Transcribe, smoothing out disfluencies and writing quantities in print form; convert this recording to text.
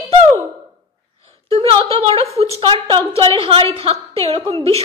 তো তুমি অত বড় ফুচকার টক জলের হাঁড়ি থাকতে ওরকম।